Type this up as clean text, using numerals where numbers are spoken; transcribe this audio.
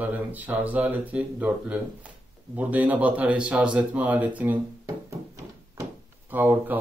Şarj aleti dörtlü. Burada yine batarya şarj etme aletinin power.